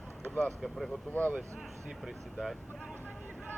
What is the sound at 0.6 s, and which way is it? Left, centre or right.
Speech, centre.